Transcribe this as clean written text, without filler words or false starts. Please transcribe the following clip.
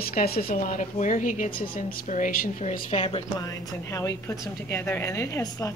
Discusses a lot of where he gets his inspiration for his fabric lines and how he puts them together, and it has lots.